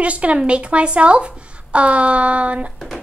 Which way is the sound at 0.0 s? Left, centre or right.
Right.